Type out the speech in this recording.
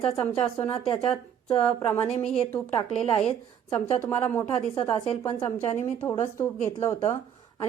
चमचा असतो ना, त्याच्याच प्रमाणे मी हे तूप टाकलेलं आहे. चमचा तुम्हाला मोठा दिसत असेल, पण चमच्याने मी थोडंच तूप घेतलं होतं. आणि